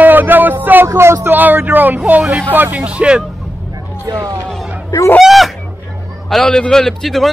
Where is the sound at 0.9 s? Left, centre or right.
Right.